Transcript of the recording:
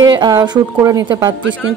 Shoot করে নিতে পারতিস, কিন্তু।